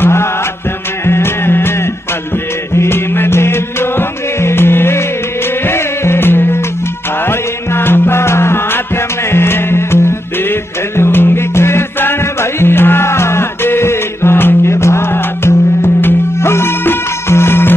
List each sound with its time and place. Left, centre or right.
0.0 s music: left